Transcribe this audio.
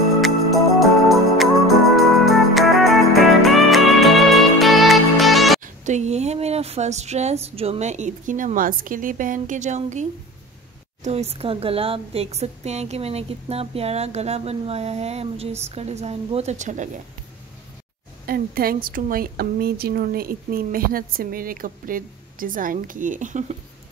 तो ये है मेरा फ़र्स्ट ड्रेस जो मैं ईद की नमाज़ के लिए पहन के जाऊंगी। तो इसका गला आप देख सकते हैं कि मैंने कितना प्यारा गला बनवाया है। मुझे इसका डिज़ाइन बहुत अच्छा लगा है। And thanks to my अम्मी जिन्होंने इतनी मेहनत से मेरे कपड़े डिज़ाइन किए।